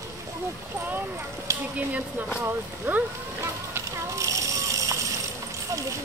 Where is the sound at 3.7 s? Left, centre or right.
Right.